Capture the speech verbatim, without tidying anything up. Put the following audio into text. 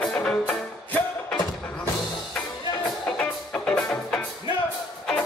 Come. No.